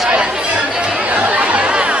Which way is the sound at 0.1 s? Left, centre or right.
Right.